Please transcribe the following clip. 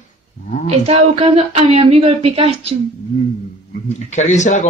Estaba buscando a mi amigo el Pikachu. Es que alguien se la ha